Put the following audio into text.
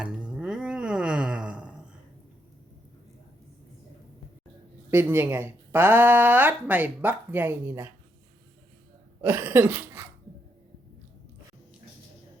เป็นยังไง ป๊าด ไม้บักใหญ่นี่นะ